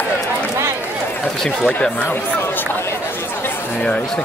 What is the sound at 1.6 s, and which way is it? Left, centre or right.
Speech, left.